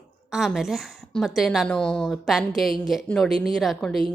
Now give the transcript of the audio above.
ಆಮೇಲೆ ಮತ್ತು ನಾನು ಪ್ಯಾನ್ಗೆ ಹಿಂಗೆ ನೋಡಿ ನೀರು ಹಾಕ್ಕೊಂಡು.